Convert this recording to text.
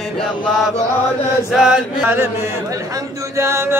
يلا بعون سالمين. والحمد دام.